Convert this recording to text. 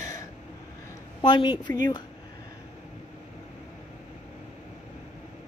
Why meat for you?